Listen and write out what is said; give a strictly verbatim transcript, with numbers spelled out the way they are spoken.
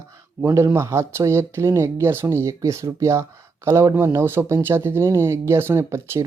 ગોંડલમાં સાતસો એકથી લઈને અગિયારસો ને એકવીસ રૂપિયા, કાલાવડમાં નવસો પંચ્યાસીથી લઈને અગિયારસો ને પચીસ.